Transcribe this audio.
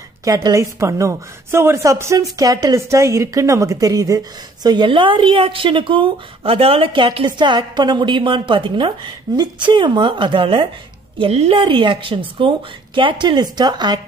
Catalyse பண்ணும். So ஒரு substance கேட்டலிஸ்டா இருக்குன்னு நமக்கு தெரியுது. ஸோ எல்லா ரியாக்ஷனுக்கும் அதால கேட்டலிஸ்டா ஆக்ட் பண்ண முடியுமான்னு பார்த்தீங்கன்னா நிச்சயமா அதால எல்லா ரியாக்ஷன்ஸ்க்கும் கேட்டலிஸ்டா ஆக்ட்.